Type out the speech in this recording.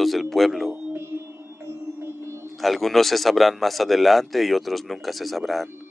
Del pueblo. Algunos se sabrán más adelante y otros nunca se sabrán.